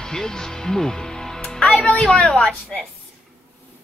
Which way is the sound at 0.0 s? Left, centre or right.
Centre.